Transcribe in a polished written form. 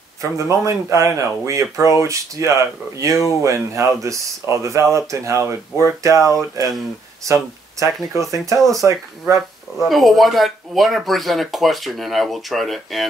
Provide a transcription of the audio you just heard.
From the moment, I don't know, we approached you and how this all developed and how it worked out and some technical thing, tell us, like, wrap up. No, well, why not present a question and I will try to